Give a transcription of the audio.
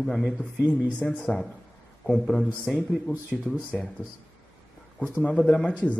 Julgamento firme e sensato, comprando sempre os títulos certos. Costumava dramatizar.